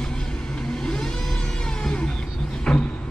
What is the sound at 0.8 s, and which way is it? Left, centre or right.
Vehicle, centre.